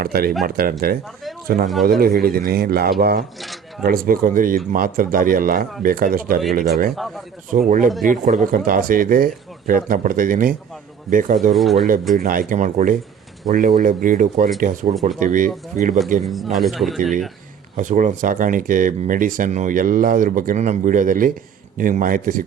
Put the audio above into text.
ಮಾಡ್ತಾರೆ, ಹೀಗೆ ಮಾಡ್ತಾರೆ ಅಂತೇಳಿ. ಸೊ ನಾನು ಮೊದಲು ಹೇಳಿದ್ದೀನಿ, ಲಾಭ ಗಳಿಸ್ಬೇಕು ಅಂದರೆ ಇದು ಮಾತ್ರ ದಾರಿ ಅಲ್ಲ, ಬೇಕಾದಷ್ಟು ದಾರಿಗಳಿದ್ದಾವೆ. ಸೊ ಒಳ್ಳೆ ಬ್ರೀಡ್ ಕೊಡಬೇಕಂತ ಆಸೆ ಇದೆ, ಪ್ರಯತ್ನ ಪಡ್ತಾಯಿದ್ದೀನಿ. ಬೇಕಾದವರು ಒಳ್ಳೆ ಬ್ರೀಡನ್ನ ಆಯ್ಕೆ ಮಾಡ್ಕೊಳ್ಳಿ. ಒಳ್ಳೆ ಒಳ್ಳೆ ಬ್ರೀಡು, ಕ್ವಾಲಿಟಿ ಹಸುಗಳು ಕೊಡ್ತೀವಿ, ಫೀಲ್ಡ್ ಬಗ್ಗೆ ನಾಲೆಜ್ ಕೊಡ್ತೀವಿ, ಹಸುಗಳನ್ನು ಸಾಕಾಣಿಕೆ, ಮೆಡಿಸನ್ನು ಎಲ್ಲದ್ರ ಬಗ್ಗೆಯೂ ನಮ್ಮ ವೀಡಿಯೋದಲ್ಲಿ ನಿಮಗೆ ಮಾಹಿತಿ.